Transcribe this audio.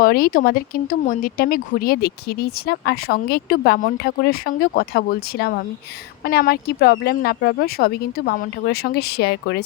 পরেই তোমাদের কিন্তু মন্দিরটা আমি ঘুরিয়ে দেখিয়ে দিয়েছিলাম, আর সঙ্গে একটু বামন ঠাকুরের সঙ্গেও কথা বলছিলাম আমি, মানে আমার কি প্রবলেম না প্রবলেম সবই কিন্তু বামন ঠাকুরের সঙ্গে শেয়ার করেছি।